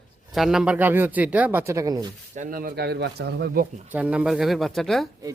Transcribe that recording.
4 number গাভী হচ্ছে এটা, বাচ্চাটাকে নেন। 4 নম্বর গাভীর বাচ্চা হলো ভাই বকনা। 4 নাম্বার গাভীর বাচ্চাটা।